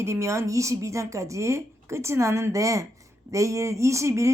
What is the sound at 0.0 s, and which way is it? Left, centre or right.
Speech, right.